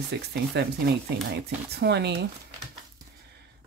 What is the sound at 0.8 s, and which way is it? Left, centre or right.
Speech, right.